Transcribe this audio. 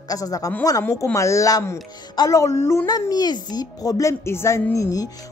Kasi azalaka mwana moko malamu. Alors Luna Miezi, problème eza nini?